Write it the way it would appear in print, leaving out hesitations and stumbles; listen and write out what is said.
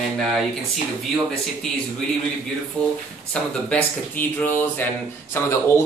And you can see the view of the city is really, really beautiful. Some of the best cathedrals and some of the old